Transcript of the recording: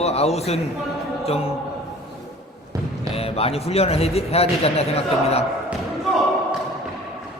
아웃은 좀 많이 훈련을 해야 되지 않나 생각됩니다.